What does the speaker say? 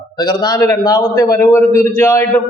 കർത്താവിന്റെ രണ്ടാമത്തെ വരവ് വരെ തീർച്ചയായിട്ടും.